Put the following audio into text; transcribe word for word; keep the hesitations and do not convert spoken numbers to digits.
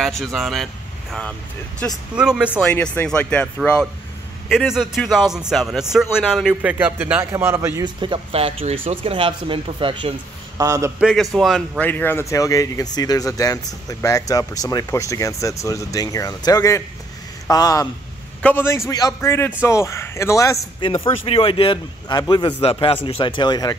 Scratches on it. Um, just little miscellaneous things like that throughout. It is a two thousand seven. It's certainly not a new pickup. Did not come out of a used pickup factory, so it's gonna have some imperfections. Uh, the biggest one right here on the tailgate, you can see there's a dent, like backed up or somebody pushed against it, so there's a ding here on the tailgate. Um, couple of things we upgraded. So in the last, in the first video I did, I believe it was the passenger side tailgate had a